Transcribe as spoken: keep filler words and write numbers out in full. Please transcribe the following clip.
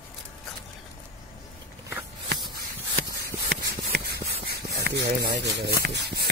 अति भाई नाही केलं.